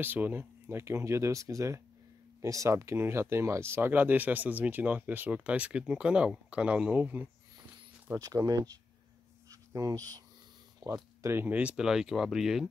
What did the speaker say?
Pessoas, né? Daqui um dia, Deus quiser, quem sabe que não já tem mais. Só agradeço essas 29 pessoas que tá inscrito no canal. Canal novo, né? Praticamente, acho que tem uns 4, 3 meses pela aí que eu abri ele.